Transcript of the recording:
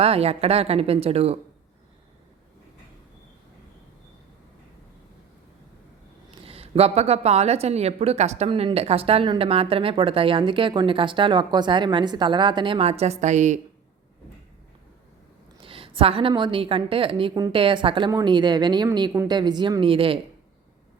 ఎక్కడా కనిపించడు. గొప్ప గొప్ప ఆలోచనలు ఎప్పుడూ కష్టాల నుండి మాత్రమే పుడతాయి. అందుకే కొన్ని కష్టాలు ఒక్కోసారి మనిషి తలరాతనే మార్చేస్తాయి. సహనము నీకుంటే సకలము నీదే. వినయం నీకుంటే విజయం నీదే.